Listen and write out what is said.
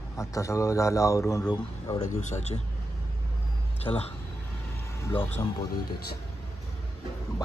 आता सगळं झालं आवरून रूम एवढ्या दिवसाचे. चला, ब्लॉग संपवतो इथेच.